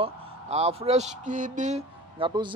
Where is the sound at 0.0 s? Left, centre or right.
Centre.